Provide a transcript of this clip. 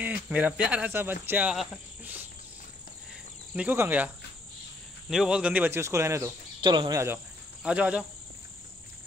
मेरा प्यारा सा बच्चा। निको कहाँ गया? निको बहुत गंदी बच्ची, उसको रहने दो। चलो सोनी आ जाओ, आ जाओ, आ जाओ।